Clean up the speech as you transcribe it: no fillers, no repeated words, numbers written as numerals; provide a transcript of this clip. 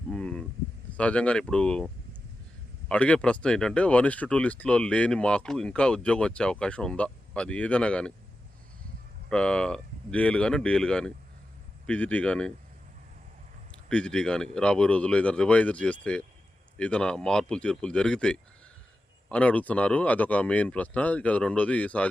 సహజంగానే ఇప్పుడు అడిగే ప్రశ్న ఏంటంటే, 1:2 లిస్టులో లేని మాకు ఇంకా ఉద్యోగం వచ్చే అవకాశం ఉందా? అది ఏదైనా కానీ, జేఎల్ కానీ, డిఎల్ కానీ, పీజీటీ కానీ, టీజీటీ కానీ, రాబోయే రోజుల్లో ఏదైనా రివైజ్ చేస్తే, ఏదైనా మార్పులు చేర్పులు జరిగితే అని అడుగుతున్నారు. అదొక మెయిన్ ప్రశ్న. ఇక రెండోది సహజ.